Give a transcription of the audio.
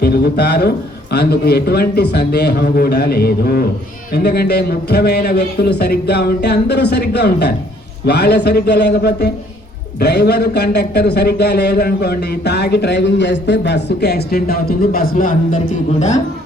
పెరుగుతారు. అందుకు ఎటువంటి సందేహం కూడా లేదు. ఎందుకంటే ముఖ్యమైన వ్యక్తులు సరిగ్గా ఉంటే అందరూ సరిగ్గా ఉంటారు. వాళ్ళే సరిగ్గా లేకపోతే, డ్రైవరు కండక్టర్ సరిగ్గా లేదనుకోండి, తాగి డ్రైవింగ్ చేస్తే బస్సుకి యాక్సిడెంట్ అవుతుంది, బస్సులో అందరికీ కూడా.